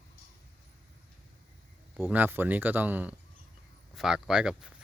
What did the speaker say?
ปลูกหน้าฝนนี้ก็ต้อง ฝากไว้กับ